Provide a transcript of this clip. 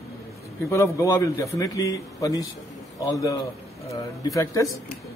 People of Goa will definitely punish all the defectors.